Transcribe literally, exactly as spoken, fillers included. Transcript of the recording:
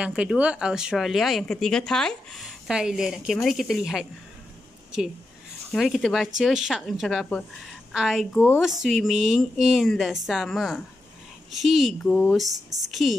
Yang kedua Australia, yang ketiga Thai, Thailand. Okey, mari kita lihat. Okey. Mari kita baca shark ni cakap apa. I go swimming in the summer. He goes ski.